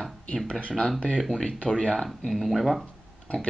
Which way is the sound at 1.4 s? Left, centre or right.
Left.